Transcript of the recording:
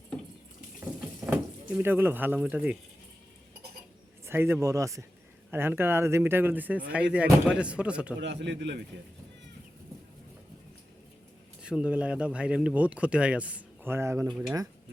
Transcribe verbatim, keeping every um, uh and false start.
এই মিটারগুলো ভালো মিটারই, সাইজে বড় আছে। আর এখানকার আর যে মিটারগুলো দিছে সাইজে একেবারে ছোট ছোট। ওটা আসলে দিলাম এটা। সুন্দর করে লাগা দাও ভাই, এমনি বহুত ক্ষতি হয়ে গেছে ঘরে আগুনে পুড়ে। হ্যাঁ।